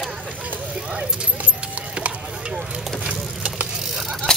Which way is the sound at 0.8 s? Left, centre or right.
Right.